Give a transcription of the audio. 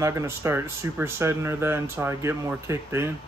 Not gonna start supersetting or that until I get more kicked in.